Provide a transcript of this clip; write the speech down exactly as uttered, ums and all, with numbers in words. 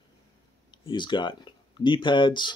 He's got knee pads.